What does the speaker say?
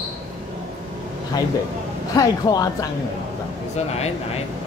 台北太夸张了，你知道吗？你说哪一？